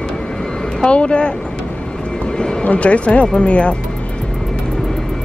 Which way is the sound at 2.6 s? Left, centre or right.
Left.